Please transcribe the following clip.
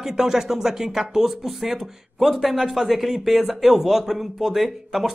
Então já estamos aqui em 14%. Quando terminar de fazer aqui a limpeza, eu volto para mim poder tá mostrando.